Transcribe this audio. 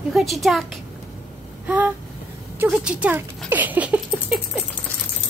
You got your duck. Huh? You got your duck.